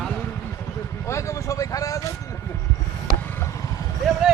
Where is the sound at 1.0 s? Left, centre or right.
Left.